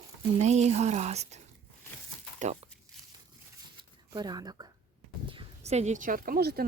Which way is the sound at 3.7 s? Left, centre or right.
Centre.